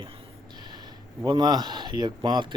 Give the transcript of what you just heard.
Вона, як мати.